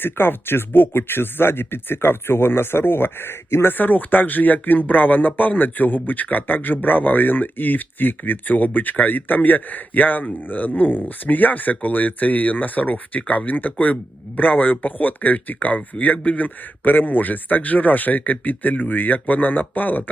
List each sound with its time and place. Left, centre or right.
0.0 s speech: left
3.8 s speech: left